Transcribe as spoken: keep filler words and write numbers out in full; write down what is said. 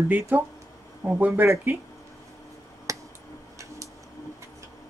Como pueden ver aquí.